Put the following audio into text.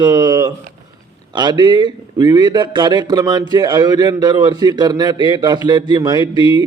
आदी विविध कार्यक्रमांचे आयोजन दरवर्षी करण्यात येत असल्याची माहिती.